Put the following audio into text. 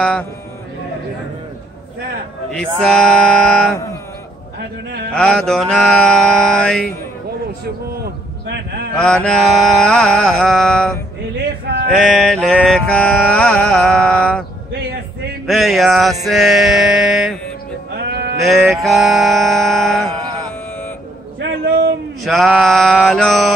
יישא אדוני פניו אליך וישם לך שלום. שלום.